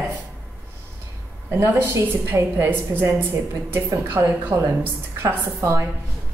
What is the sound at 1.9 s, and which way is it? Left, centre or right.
A woman's voice, right.